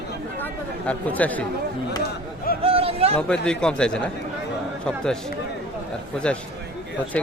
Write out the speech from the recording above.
আর 85। 90 দুই কম চাইছে না? 87 আর 85 হচ্ছে।